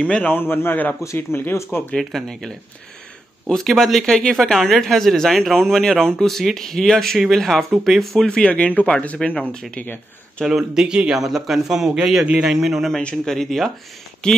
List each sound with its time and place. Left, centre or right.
0.0 s a man's voice: centre
0.3 s a man's voice: left
2.0 s speech: centre
10.4 s a man's voice: centre